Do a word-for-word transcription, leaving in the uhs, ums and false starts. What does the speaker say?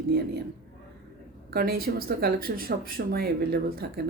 নিয়ে নিন, কারণ এই সমস্ত কালেকশন সব সময় অ্যাভেলেবল থাকে না।